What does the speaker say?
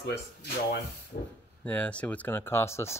List going. Yeah, see what's gonna cost us.